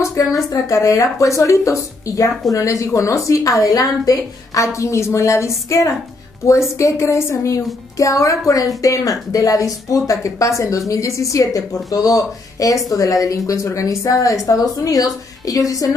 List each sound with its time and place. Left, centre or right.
0.5 s a woman's voice: left